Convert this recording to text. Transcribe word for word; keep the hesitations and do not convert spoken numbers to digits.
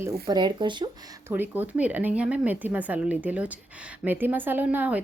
ઉપર એડ કરશું થોડી કોથમીર અને અહીંયા મેં મેથી મસાલો લીધેલો છે. મેથી મસાલો ના હોય.